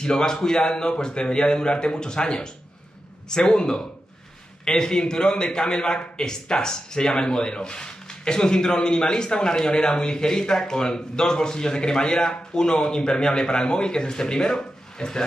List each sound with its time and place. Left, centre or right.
0.0 s a man's voice: centre